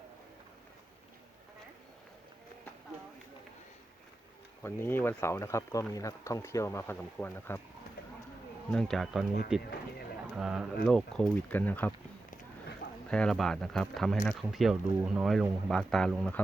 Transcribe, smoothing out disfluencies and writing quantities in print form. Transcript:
วันนี้วันเสาร์นะครับ ก็มีนักท่องเที่ยวมาพอสมควรนะครับ เนื่องจากตอนนี้ติด โรคโควิดกันนะครับ แพร่ระบาดนะครับทำให้นักท่องเที่ยวดูน้อยลงบางตาลงนะครับ